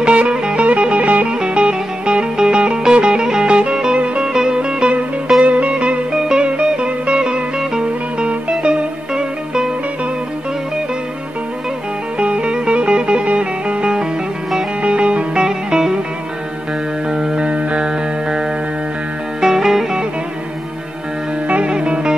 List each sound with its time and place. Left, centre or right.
0.0 s music: right
12.2 s music: right
17.1 s music: right
19.4 s music: centre
21.5 s music: right
21.7 s music: right